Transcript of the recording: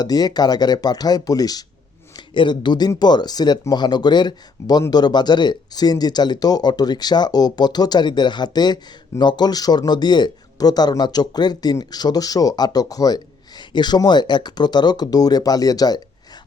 দিয়ে কারাগারে পাঠায় পুলিশ। এর দুদিন পর সিলেট মহানগরের বন্দরবাজারে সিএনজি চালিত অটোরিকশা ও পথচারীদের হাতে নকল স্বর্ণ দিয়ে প্রতারণা চক্রের তিন সদস্য আটক হয়। এ সময় এক প্রতারক দৌড়ে পালিয়ে যায়।